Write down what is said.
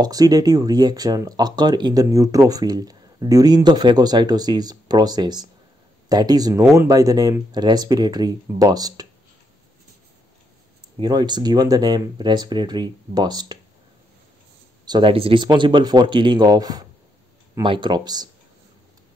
Oxidative reaction occur in the neutrophil during the phagocytosis process, that is known by the name respiratory burst. You know, it's given the name respiratory burst. So that is responsible for killing of microbes.